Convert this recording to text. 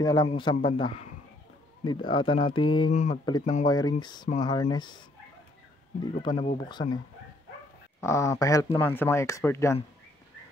Alam kung saan banda. Need ata nating magpalit ng wirings, mga harness. Hindi ko pa nabubuksan eh. Pa-help naman sa mga expert dyan.